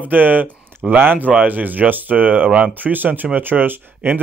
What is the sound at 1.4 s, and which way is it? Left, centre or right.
Speech, right.